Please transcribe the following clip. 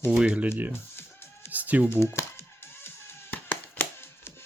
У вигляді steelbook.